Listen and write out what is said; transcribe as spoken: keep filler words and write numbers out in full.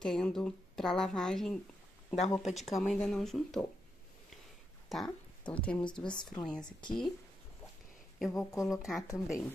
Tendo pra lavagem da roupa de cama ainda não juntou, tá? Então, temos duas fronhas aqui. Eu vou colocar também.